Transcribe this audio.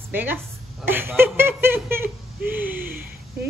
Vegas. A las Bahamas.